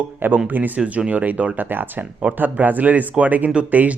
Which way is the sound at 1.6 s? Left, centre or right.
Right.